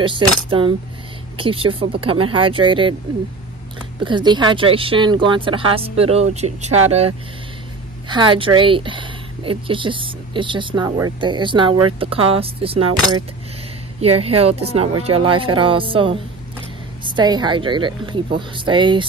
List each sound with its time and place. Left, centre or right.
0.5 s speech: centre
4.0 s speech: centre